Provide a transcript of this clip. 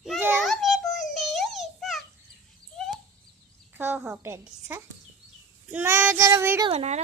Hello, मैं बोल रही हूँ ईसा। हो प्यारी सा, मैं जरा वीडियो बना रहा।